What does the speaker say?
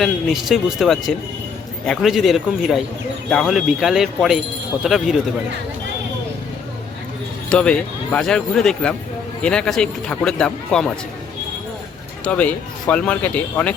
নিশ্চয়ই বুঝতে পারছেন, এখনই যদি এরকম ভিড় হয় তাহলে বিকালের পরে কতটা ভিড় হতে পারে। তবে বাজার ঘুরে দেখলাম এনার কাছে একটু ঠাকুরের দাম কম আছে। তবে ফল মার্কেটে অনেক।